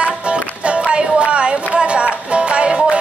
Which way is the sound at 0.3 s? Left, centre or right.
Right.